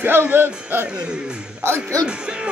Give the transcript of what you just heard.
I can.